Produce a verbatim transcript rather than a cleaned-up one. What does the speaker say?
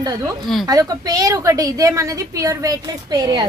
ఉండదు. అదొక పేరు ఒకటి. ఇదేమన్నది pure weight less పేరే.